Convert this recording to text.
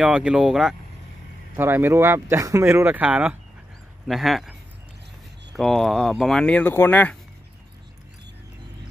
กิโลละ เท่าไหร่ไม่รู้ครับ จะไม่รู้ราคาเนาะ นะฮะ ก็ประมาณนี้ทุกคนนะ